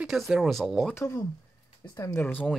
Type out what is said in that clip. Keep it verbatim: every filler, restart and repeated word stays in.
Because there was a lot of them. This time there was only